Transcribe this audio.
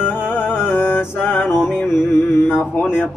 الإنسان مما خلق.